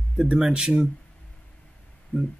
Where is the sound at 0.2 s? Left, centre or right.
Centre.